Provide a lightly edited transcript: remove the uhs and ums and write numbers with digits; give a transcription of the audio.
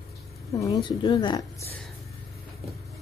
I'm going to do that.